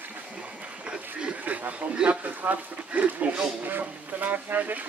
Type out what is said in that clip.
អាកុំឆាប់ទៅថតមានរូបទៅណាឆ្ងាយទេ។